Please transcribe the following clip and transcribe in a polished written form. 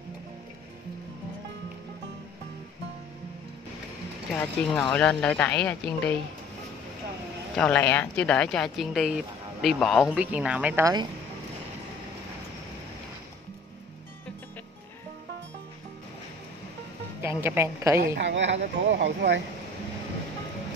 Cho Chiên ngồi lên để đẩy Chiên đi cho lẹ, chứ để cho Chiên đi bộ không biết chừng nào mới tới. Trang cho Ben khởi gì?